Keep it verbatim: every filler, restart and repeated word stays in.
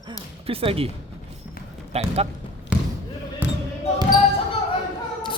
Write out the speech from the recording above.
필살기. 딸깍.